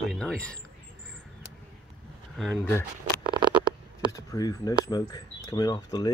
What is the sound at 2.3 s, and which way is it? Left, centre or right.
Speech, centre.